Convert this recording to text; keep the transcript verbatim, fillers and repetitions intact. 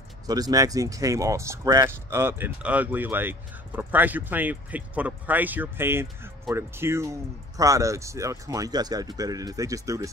So this magazine came all scratched up and ugly. Like, for the price you're paying, for the price you're paying for them Q products, oh, come on, you guys gotta do better than this. They just threw this.